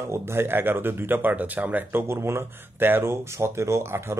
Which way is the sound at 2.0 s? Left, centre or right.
Right.